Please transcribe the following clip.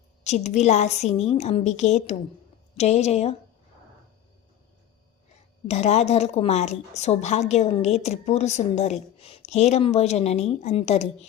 चिद्विलासिनी अंबिके तू. जय जय धराधरकुमारी सौभाग्यगंगे त्रिपुरसुंदरी हेरंब जननी अंतरी.